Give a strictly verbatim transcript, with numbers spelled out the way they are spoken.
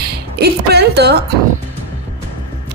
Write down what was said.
इथपर्यंत.